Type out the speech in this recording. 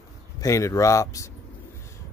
Painted ROPS.